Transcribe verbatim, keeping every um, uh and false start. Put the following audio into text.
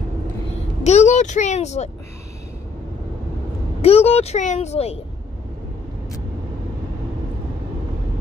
Google Translate. Google Translate.